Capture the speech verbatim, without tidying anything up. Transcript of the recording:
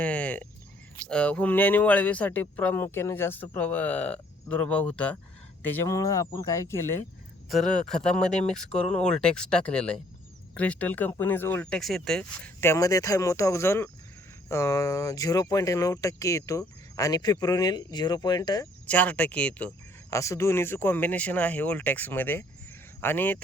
हुमणी आणि वाळवीसाठी प्रामुख्याने जास्त प्रभा दुर्भाव होता. त्याच्यामुळं आपण काय केलं आहे तर खतामध्ये मिक्स करून ओल्टॅक्स टाकलेलं आहे. क्रिस्टल कंपनीचं ओल्टॅक्स येतं, त्यामध्ये थायमोथॉक्झॉन झिरो पॉईंट नऊ टक्के येतो आणि fipronil zero point चार टक्के येतो. असं दोन्हीचं कॉम्बिनेशन आहे ओल्टॅक्समध्ये आणि.